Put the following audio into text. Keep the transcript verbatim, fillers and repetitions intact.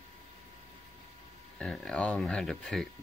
And all of them had to pick.